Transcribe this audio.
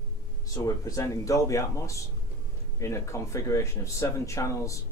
So we're presenting Dolby Atmos in a configuration of 7 channels